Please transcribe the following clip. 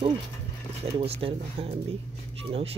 Ooh, this lady was standing behind me. She knows she.